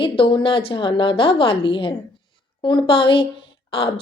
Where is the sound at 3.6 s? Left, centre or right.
Left.